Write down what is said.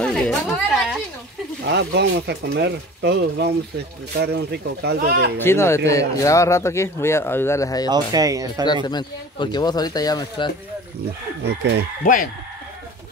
Bien. Ah, vamos a comer, todos vamos a disfrutar de un rico caldo de gallina Chino, graba rato aquí, voy a ayudarles a ellos. Ok, está bien. Porque vos ahorita ya mezclaste. Ok. Bueno.